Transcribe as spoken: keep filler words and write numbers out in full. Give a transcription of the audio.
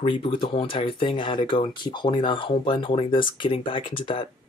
reboot the whole entire thing. I had to go and keep holding down the home button, holding this, getting back into that.